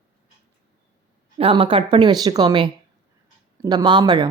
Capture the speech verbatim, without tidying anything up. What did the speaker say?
நாம் கட் பண்ணி வச்சுருக்கோமே இந்த மாம்பழம்.